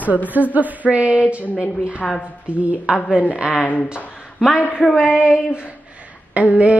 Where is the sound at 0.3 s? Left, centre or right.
Right.